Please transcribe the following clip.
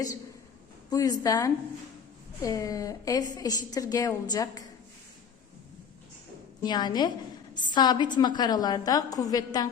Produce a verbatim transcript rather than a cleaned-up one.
Bu yüzden e, F eşittir G olacak. Yani sabit makaralarda kuvvetten.